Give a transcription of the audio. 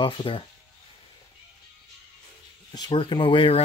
Off of there. Just working my way around.